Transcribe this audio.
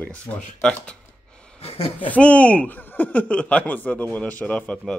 Može. Eto. Full! Ajmo sad ovo naše rafat na.